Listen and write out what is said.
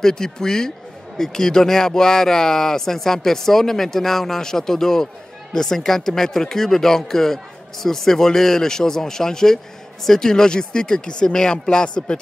Petit puits qui donnait à boire à 500 personnes. Maintenant, on a un château d'eau de 50 mètres cubes, donc sur ces volets, les choses ont changé. C'est une logistique qui se met en place petit.